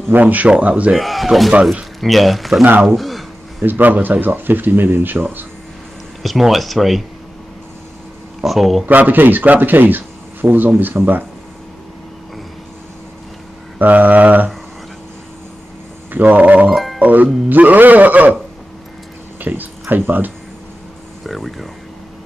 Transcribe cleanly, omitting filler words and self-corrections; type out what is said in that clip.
One shot, that was it. Got them both. Yeah. But now, his brother takes like 50 million shots. It's more like 3. Right. 4. Grab the keys, grab the keys. Before the zombies come back. God. Keys. Hey, bud. There we go.